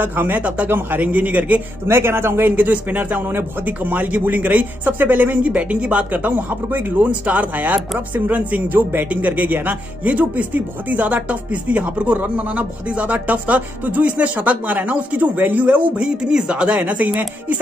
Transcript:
तक हम है तब तक हम हारेंगे नहीं करके। तो मैं कहना चाहूंगा इनके जो स्पिनर्स हैं उन्होंने बहुत ही कमाल की बॉलिंग कराई। सबसे पहले मैं इनकी बैटिंग की बात करता हूं, वहां पर कोई एक लोन स्टार था यार प्रभसिमरन सिंह, जो बैटिंग करके गया ना, ये जो पिच थी बहुत ही ज्यादा टफ पिच थी, यहाँ पर को रन बनाना बहुत ही ज्यादा टफ था। तो जो इसने शतक मारा है ना उसकी जो वैल्यू है वो भाई इतनी ज्यादा है ना सही में। इस